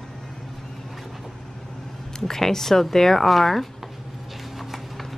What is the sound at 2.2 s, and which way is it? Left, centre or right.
Speech, centre.